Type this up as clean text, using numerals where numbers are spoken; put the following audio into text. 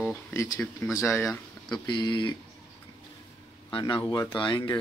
तो इजिप्ट मज़ा आया। अभी आना हुआ तो आएंगे।